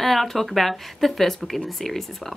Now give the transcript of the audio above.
And I'll talk about the first book in the series as well.